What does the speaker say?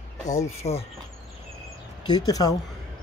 Alfa GTV.